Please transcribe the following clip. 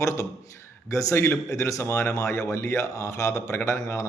പുറത്തും ഗസയിലും ഇതിനു സമാനമായ വലിയ ആഹ്ലാദ പ്രകടനങ്ങളാണ്.